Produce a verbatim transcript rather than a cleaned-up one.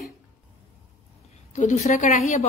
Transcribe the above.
तो दूसरा कढ़ाई अब।